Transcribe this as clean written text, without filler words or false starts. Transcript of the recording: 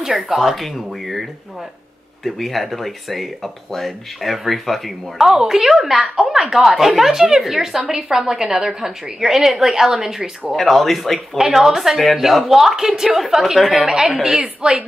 You're gone. Fucking weird. What? That we had to like say a pledge every fucking morning. Oh, could you imagine? Oh my god. Fucking weird. Imagine if you're somebody from like another country. You're in it like elementary school. And all these like 4-year-olds stand up. And all of a sudden you walk into a fucking room and these like